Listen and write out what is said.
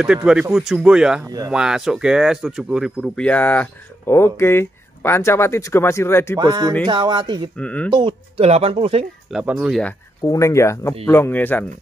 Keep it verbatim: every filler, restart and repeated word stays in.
T dua ribu jumbo ya. Iya. Masuk guys, tujuh puluh ribu rupiah. Oke. Pancawati juga masih ready bosku nih. Pancawati mm-mm. delapan puluh sing. delapan puluh ya. Kuning ya, ngeblong ya san.